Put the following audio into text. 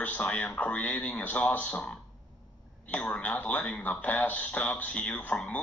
I am creating is awesome. You are not letting the past stops you from